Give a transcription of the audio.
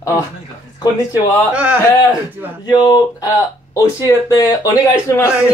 あ、こんにちは。よ、教えてお願いします。